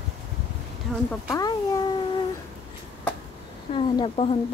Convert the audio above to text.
Daun pepaya. Ada pohon.